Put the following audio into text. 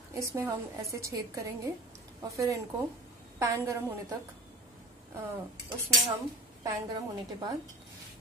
इसमें हम ऐसे छेद करेंगे और फिर इनको पैन गरम होने तक उसमें हम पैन गरम होने के बाद।